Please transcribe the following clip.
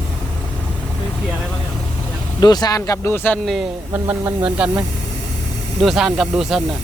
มีเสียอะไรบ้างอย่าง ดูซานกับดูเซนนี่มันเหมือนกันไหม ดูซานกับดูเซนน่ะ